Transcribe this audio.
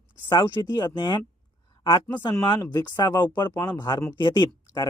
સાવચેતી અને આત્મસન્માન વિકસાવવા ઉપર પણ ભાર મૂકતી હતી.